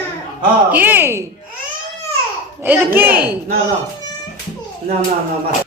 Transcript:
কি? এই যে কি? না না না না না।